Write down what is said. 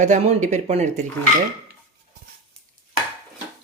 ബദാമും അണ്ടിപ്പരിപ്പാണ് എടുത്തിരിക്കുന്നത്.